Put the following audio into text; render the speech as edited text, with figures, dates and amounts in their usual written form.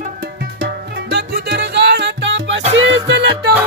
د ګودر غاړه تا پسې زه لټوم.